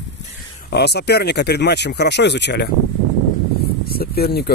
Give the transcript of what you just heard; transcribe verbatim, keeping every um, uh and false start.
А соперника перед матчем хорошо изучали? Соперника.